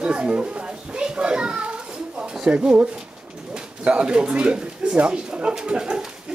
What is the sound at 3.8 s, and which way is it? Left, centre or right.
Speech, right.